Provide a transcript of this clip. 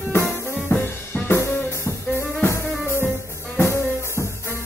(no speech)